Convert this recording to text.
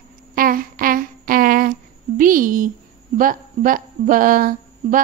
A, A, A, B, B, B, B, B.